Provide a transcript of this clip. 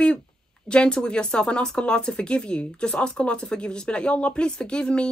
Be gentle with yourself and ask Allah to forgive you. Just ask Allah to forgive you. Just be like, Ya Allah, please forgive me.